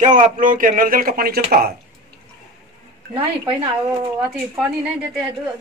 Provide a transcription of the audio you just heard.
क्या आप लोगों के नल जल का पानी चलता है? नहीं, पहिना वो अथी पानी नहीं देते हैं।